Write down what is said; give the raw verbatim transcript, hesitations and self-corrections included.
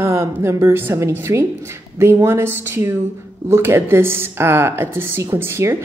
Um, number seventy-three, they want us to look at this, uh, at this sequence here.